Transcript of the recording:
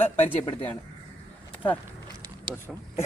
പരിചയപ്പെടുത്തുകയാണ്. സാർ.